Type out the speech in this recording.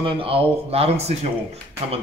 Sondern auch Ladungssicherung kann man.